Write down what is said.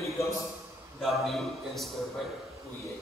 Becomes W L square by 2EI.